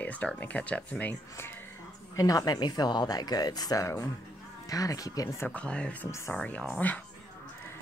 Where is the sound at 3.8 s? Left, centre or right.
Left.